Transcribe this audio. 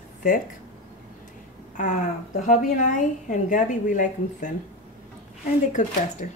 thick. The hubby and I and Gabby, we like them thin. And they cook faster.